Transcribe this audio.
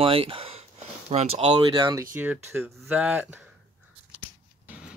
Light runs all the way down to here to that.